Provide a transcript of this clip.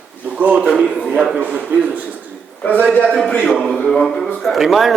До кого там їхати, як його хоч прізвище скажіть? Та зайдете в прийом, то вам розкажуть. Приймальну.